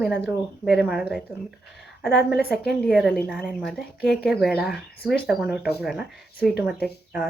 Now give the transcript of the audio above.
ಏನಾದರೂ ಬೇರೆ ಮಾಡಿದ್ರಾಯ್ತು ಅಂದ್ಬಿಟ್ಟು. ಅದಾದಮೇಲೆ ಸೆಕೆಂಡ್ ಇಯರಲ್ಲಿ ನಾನೇನು ಮಾಡಿದೆ, ಕೇಕೇ ಬೇಡ, ಸ್ವೀಟ್ಸ್ ತೊಗೊಂಡು ಹೊರ್ಟೋಗ್ಬಿಡೋಣ, ಸ್ವೀಟು ಮತ್ತು.